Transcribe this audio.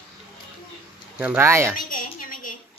ញ៉ាំរ៉ៃ។ ញ៉ាំអីគេញ៉ាំអីគេ?